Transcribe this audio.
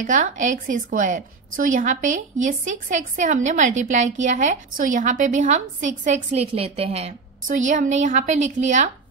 X square. सो यहाँ पे ये 6x से हमने मल्टीप्लाई किया है, सो यहाँ पे भी हम 6x लिख लेते हैं। सो ये हमने यहाँ पे लिख लिया।